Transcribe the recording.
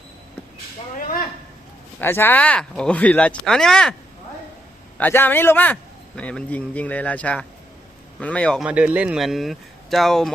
ราชา โอ้ยราชานี่มา ราชามานี่ลงมานี่มันยิงยิงเลยราชา มันไม่ออกมาเดินเล่นเหมือนเจ้า